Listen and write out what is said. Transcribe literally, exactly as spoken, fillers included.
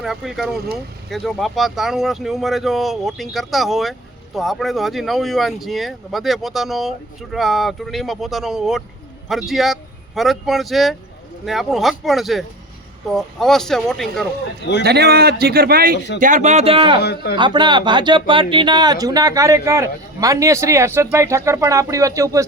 Appeal કરું છું કે જો બાપા ત્રાણું વર્ષની ઉંમરે જો વોટિંગ કરતા હોય તો આપણે તો હજી નવયુવાન છીએ, તો બધે પોતાનો ચૂંટ- આ ચૂંટણીમાં પોતાનો વોટ ફરજિયાત ફરજ પણ છે ને આપણું હક પણ છે, તો અવશ્ય વોટિંગ કરો. ધન્યવાદ જીગરભાઈ. ત્યારબાદ આપણા ભાજપ પાર્ટીના જૂના કાર્યકર માન્ય શ્રી હર્ષદભાઈ ઠક્કર પણ આપણી વચ્ચે ઉપસ્થિત.